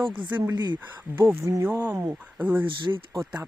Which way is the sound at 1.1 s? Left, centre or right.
Right.